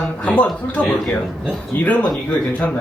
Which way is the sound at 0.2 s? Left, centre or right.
Centre.